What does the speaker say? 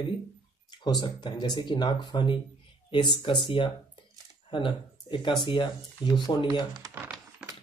भी हो सकता है, जैसे कि नागफानी, एस्कसिया, है ना, एकासिया, यूफोनिया।